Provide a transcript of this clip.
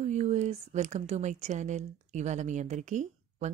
Viewers, welcome to my channel. ఇవాళ మీ అందరికీ